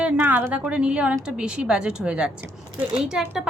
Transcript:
না আলাদা করে নিলে অনেকটা বেশি বাজেট হয়ে যাচ্ছে। তো এইটা একটা।